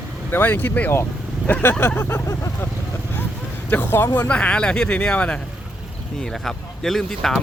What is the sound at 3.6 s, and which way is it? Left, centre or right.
Speech, left.